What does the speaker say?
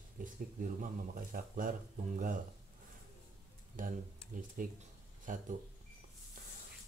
Listrik di rumah memakai saklar tunggal dan listrik satu.